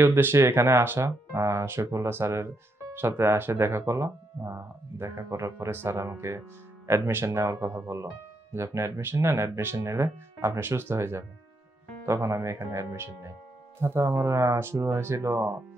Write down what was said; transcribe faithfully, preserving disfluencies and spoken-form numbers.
এই উদ্দেশ্যে এখানে আসা, শফিউল্লাহ স্যারের সাথে আসে দেখা করলাম। দেখা করার পরে স্যার আমাকে অ্যাডমিশন নেওয়ার কথা বললো যে আপনি অ্যাডমিশন নেন, অ্যাডমিশন নিলে আপনি সুস্থ হয়ে যাবেন। তখন আমি এখানে অ্যাডমিশন নেই। ব্যথাটা আমার শুরু হয়েছিল।